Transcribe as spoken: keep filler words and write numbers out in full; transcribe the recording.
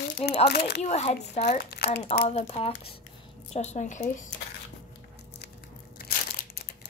Mimi, I'll get you a head start on all the packs, just in case.